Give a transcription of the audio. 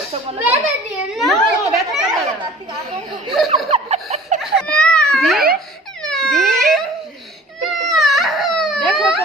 ব্যথা দিয়ে না। ব্যথা পাবে না। দি দি দেখো।